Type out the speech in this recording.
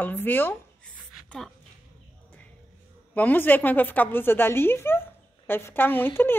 Viu? Tá. Vamos ver como é que vai ficar a blusa da Lívia. Vai ficar muito linda.